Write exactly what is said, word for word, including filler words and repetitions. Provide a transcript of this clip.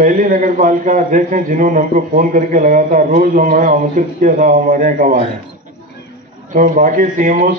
पहली नगर पालिका अध्यक्ष हैं जिन्होंने हमको फोन करके लगातार रोज हमें आमंत्रित किया था, हमारे यहाँ कब आ रहे हैं। तो बाकी C M O.